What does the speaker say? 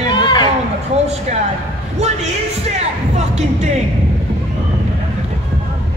We're calling the Coast Guard. What is that fucking thing?